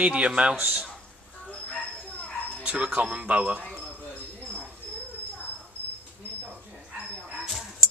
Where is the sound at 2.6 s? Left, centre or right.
Right.